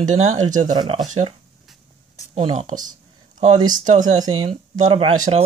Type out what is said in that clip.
عندنا الجذر العاشر وناقص هذه 36 ضرب 10.